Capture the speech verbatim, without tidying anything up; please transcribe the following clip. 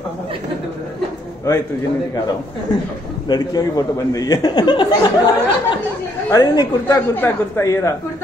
ओए तुझे नहीं दिखा रहा हूँ, लड़कियों की फोटो बन रही है। अरे नहीं, कुर्ता कुर्ता कुर्ता ये रहा।